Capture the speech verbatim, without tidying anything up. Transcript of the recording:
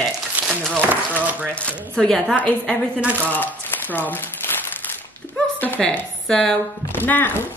And they're all strawberry. So yeah, that is everything I got from the post office. So now